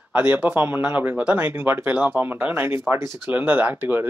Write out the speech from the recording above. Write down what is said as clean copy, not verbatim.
அது எப்போ ஃபார்ம் பண்ணாங்க அப்படின்னு பார்த்தா 1945 தான் ஃபார்ம் பண்ணுறாங்க. 1946லேருந்து அது ஆக்டுக்கு வருது.